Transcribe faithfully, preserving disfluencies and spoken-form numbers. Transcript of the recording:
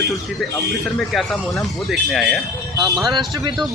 चतुर्थी पे अमृतसर में कैसा माहौल है, हम वो देखने आए हैं। हाँ, महाराष्ट्र में तो।